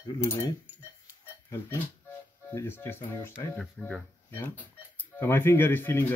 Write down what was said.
Loosen it. Help me. It's just on your side. Your finger. Yeah. So my finger is feeling.